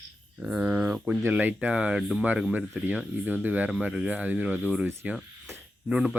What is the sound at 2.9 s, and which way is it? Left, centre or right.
Speech, right.